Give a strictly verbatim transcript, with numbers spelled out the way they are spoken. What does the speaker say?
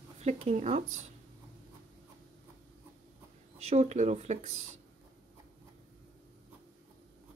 Flicking out, short little flicks.